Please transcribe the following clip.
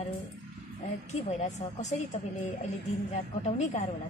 के भइरहेछ, कसरी तपाईँले अहिले दिन रात कटाउनै गाह्रो होला?